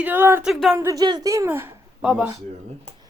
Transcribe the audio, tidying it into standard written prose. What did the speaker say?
Videoyu artık döndüreceğiz, değil mi? Baba. Nasıl yani?